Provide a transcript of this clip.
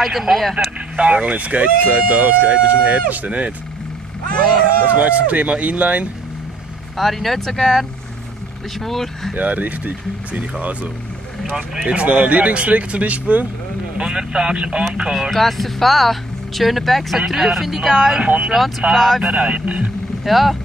Leider nie. Ja, komm, jetzt geht es halt da, es geht ist am härtesten, nicht? Ja. Was meinst du zum Thema Inline? Fahre ich nicht so gern. Ein bisschen schwul. Ja, richtig. Sehe ich auch so. Jetzt noch Lieblingstrick zum Beispiel? Ganz drauf an. Die schönen Backside 3 finde ich geil. Frontside 5. Ja.